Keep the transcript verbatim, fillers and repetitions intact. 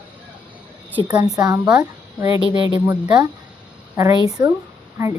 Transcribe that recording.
Chicken sambar, వేడి వేడి ముద్ద, రైసు అండ్.